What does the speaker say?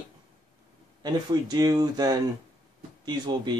And if we do, then these will be